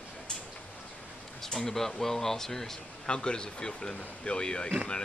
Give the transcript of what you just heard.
Swung the bat well all series. How good does it feel for them to be able to come out of